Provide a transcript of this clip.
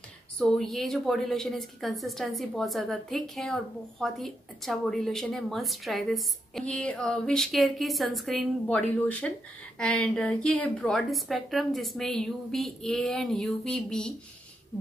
सो ये जो body lotion है इसकी कंसिस्टेंसी बहुत ज़्यादा थिक है और बहुत ही अच्छा बॉडी लोशन है, must try this. ये विश केयर की sunscreen body lotion and ये है ब्रॉड स्पेक्ट्रम जिसमें UVA and UVB।